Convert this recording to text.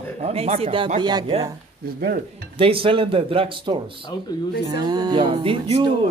Huh? Maca, May the Viagra. maca, Yeah. It's very. They sell in the drugstores. How to use it? Yeah. Did you?